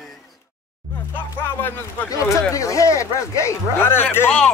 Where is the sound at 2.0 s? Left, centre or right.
Left.